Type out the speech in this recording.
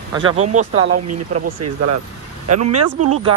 Nós já vamos mostrar lá o Mini pra vocês, galera. É no mesmo lugar.